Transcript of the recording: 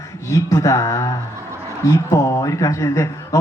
이쁘다, 이뻐 이렇게 하시는데.